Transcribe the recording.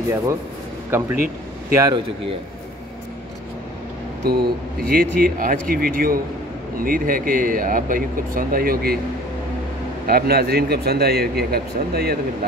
जो है वो कंप्लीट तैयार हो चुकी है। तो ये थी आज की वीडियो। उम्मीद है कि आप भाइयों को पसंद आई होगी, आप नाजरीन को पसंद आई होगी। अगर पसंद आई है तो फिर।